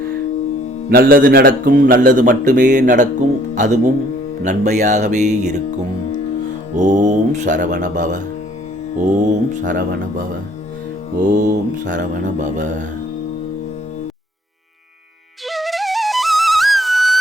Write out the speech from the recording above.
நல்லது நடக்கும், நல்லது மட்டுமே நடக்கும், அதுவும் நன்மையாகவே இருக்கும். ஓம் சரவண பவ, ஓம் சரவண பவ, ஓம் சரவண பவ.